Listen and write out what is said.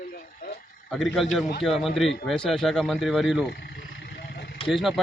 Agriculture ముఖ్యమంత్రి, వ్యవసాయ శాఖ మంత్రి వర్యులు చేసిన.